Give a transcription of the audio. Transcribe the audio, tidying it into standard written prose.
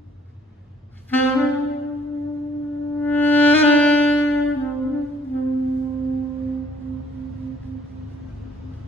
(no speech)